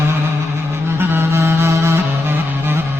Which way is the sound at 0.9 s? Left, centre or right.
Right.